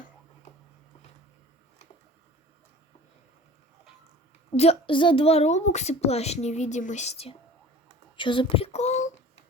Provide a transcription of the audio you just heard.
За 2 робукса плащ невидимости. Что за прикол?